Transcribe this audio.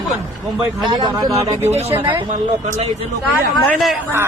मुंबई खाली करा, गाड्या घेऊन येऊ नका. तुम्हाला लोकांना यायचे लोक. नाही नाही.